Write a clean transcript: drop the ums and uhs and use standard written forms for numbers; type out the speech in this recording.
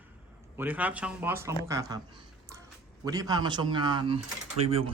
สวัสดีครับ ช่องบอสลำโมกาครับ วันนี้พามาชมงานรีวิว